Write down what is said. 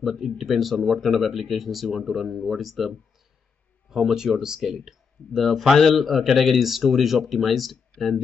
But it depends on what kind of applications you want to run, how much you want to scale it. The final category is storage optimized, and